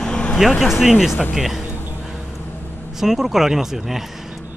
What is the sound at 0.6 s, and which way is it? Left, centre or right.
Speech, centre.